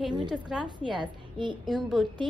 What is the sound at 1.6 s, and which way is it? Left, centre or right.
Speech, centre.